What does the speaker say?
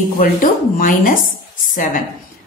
Equal to -7.